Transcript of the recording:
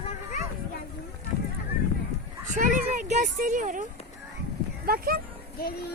Şöyle bir gösteriyorum. Bakın.